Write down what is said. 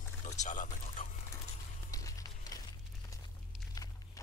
నువ్వు చాలా అందంగా ఉంటావు.